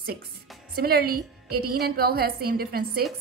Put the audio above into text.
6. Similarly, 18 and 12 has same difference 6.